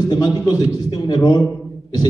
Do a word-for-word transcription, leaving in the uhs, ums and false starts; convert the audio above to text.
Sistemáticos existe un error que se